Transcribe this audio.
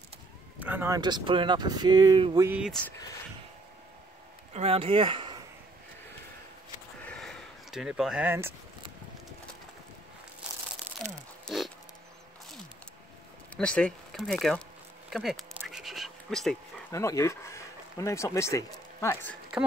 And I'm just pulling up a few weeds around here. Doing it by hand. Misty, come here, girl. Come here. Misty. No, not you. My name's not Misty. Max, come on.